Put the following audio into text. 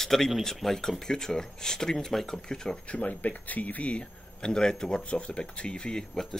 Streamed my computer to my big TV and read the words off the big TV with the